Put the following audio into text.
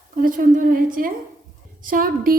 কত সুন্দর হয়েছে। সব।